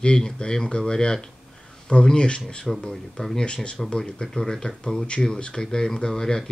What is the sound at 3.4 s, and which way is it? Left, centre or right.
Speech, centre.